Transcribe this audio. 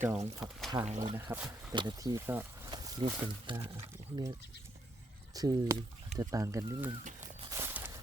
ดองผักพายนะครับ แต่ละที่ก็เรียกต่างๆเรียก ชื่ออาจจะต่างกันนิดนึง